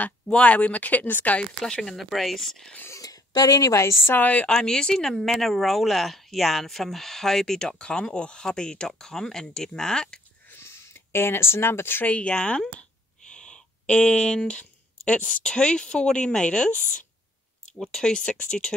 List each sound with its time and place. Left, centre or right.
0.3 s speech: left
1.6 s speech: centre
3.6 s a woman's voice: left
4.5 s speech: centre
10.6 s a sound: left
12.0 s speech: left
13.3 s a sound: centre
15.4 s speech: centre
17.9 s speech: centre